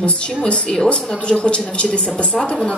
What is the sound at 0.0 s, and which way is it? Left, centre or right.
A woman's voice, left.